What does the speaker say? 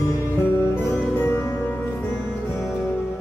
(no speech)